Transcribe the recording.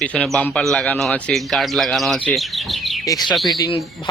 পেছনে বাম্পার লাগানো আছে, গার্ড লাগানো আছে, এক্সট্রা ফিটিং।